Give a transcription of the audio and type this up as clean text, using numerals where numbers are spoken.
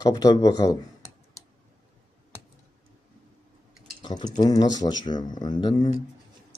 Kaputa bir bakalım. Kaput bunun nasıl açılıyor? Önden mi?